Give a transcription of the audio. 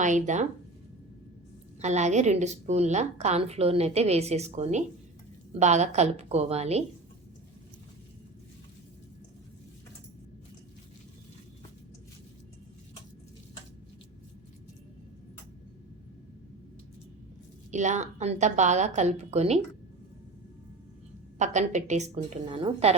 మైదా, అలాగే 2 స్పూన్ల కార్న్ఫ్లోర్ని అయితే వేసేసుకొని బాగా కలుపుకోవాలి. ఇలా అంతా బాగా కలుపుకొని పక్కన పెట్టేసుకుంటున్నాను.